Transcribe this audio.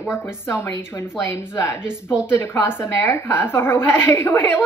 Work with so many twin flames that just bolted across America far away.